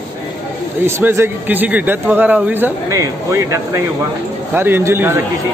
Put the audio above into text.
इसमें से किसी की डेथ वगैरह हुई सर? नहीं, कोई डेथ नहीं हुआ। सारी इंजरी। किसी।